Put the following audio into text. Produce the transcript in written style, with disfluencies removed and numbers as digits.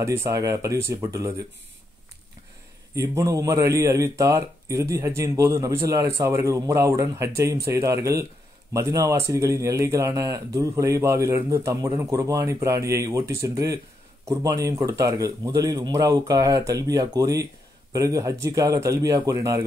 ஹதீஸாக பதிவு செய்யப்பட்டுள்ளது. இப்னு உமர் அலி அறிவித்தார், இறுதி ஹஜ்ஜின் போது நபி ஸல்லல்லாஹு அலைஹி வஸல்லம் அவர்கள் உம்ராவுடன் ஹஜ்ஜையும் செய்தார்கள். மதினாவாசிகளின் எல்லைகளான துல்ஹுலைபாவிலிருந்து தம்முடன் குர்பானி பிராணியை ஓட்டி சென்று குர்பானியையும் கொடுத்தார்கள். முதலில் உம்ராவுக்காக தல்பியா கூறி பிறகு ஹஜ்ஜிக்காக தல்பியா கூறினார்கள்.